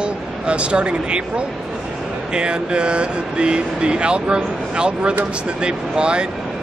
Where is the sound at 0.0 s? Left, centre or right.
Right.